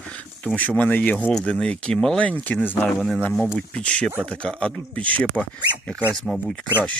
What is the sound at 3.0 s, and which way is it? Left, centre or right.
Speech, centre.